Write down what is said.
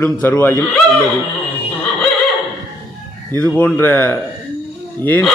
தருவாயில் உள்ளது. இது போன்ற ஏன்?